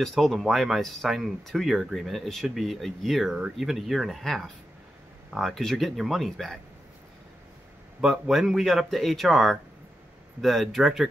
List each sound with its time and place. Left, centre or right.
0.0 s speech: centre
8.0 s speech: centre